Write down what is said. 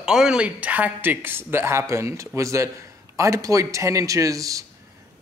Only tactics that happened was that I deployed 10 inches.